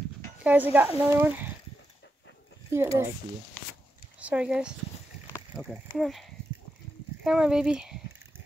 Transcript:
Guys, I got another one. He's right there. Oh, I see you. Sorry, guys. Okay. Come on. Come on, baby.